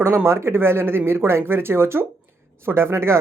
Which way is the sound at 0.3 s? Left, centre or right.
Right.